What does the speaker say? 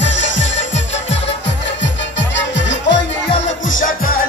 Oynayalım uşaklar.